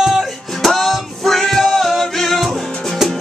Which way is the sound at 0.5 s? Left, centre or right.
Centre.